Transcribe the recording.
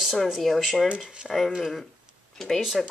Some of the ocean. I mean, basically.